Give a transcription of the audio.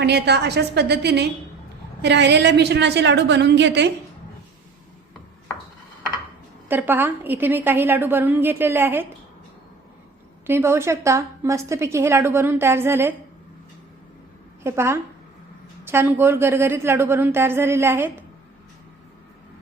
आणि आता अशाच पद्धतीने राहिलेल्या मिश्रणाचे लाडू बनवून घेते. तर पहा, इथे मी काही लाडू बनवून घेतलेले आहेत. तुम्ही पाहू शकता, मस्तपैकी हे लाडू बनवून तयार झालेत. हे पहा, छान गोल गरगरीत लाडू बनवून तयार झालेले आहेत.